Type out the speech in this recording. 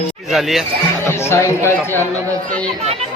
झाली आहे आता. सायंकाळचे अन्नदाते.